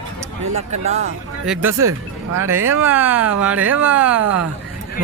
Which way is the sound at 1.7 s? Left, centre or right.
Right.